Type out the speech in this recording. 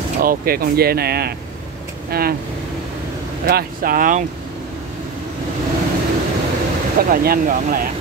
Ok, con dê nè. Rồi xong, rất là nhanh gọn lẹ.